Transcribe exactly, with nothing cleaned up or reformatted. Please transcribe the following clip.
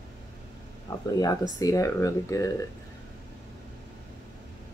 Hopefully y'all can see that really good.